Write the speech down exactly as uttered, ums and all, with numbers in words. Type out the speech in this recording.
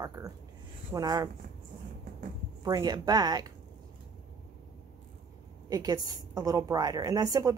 Darker. When I bring it back, it gets a little brighter, and that's simply